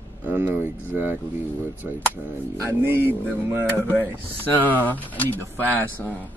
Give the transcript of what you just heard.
I know exactly what type time you I need the motherfucking song. I need the fire song.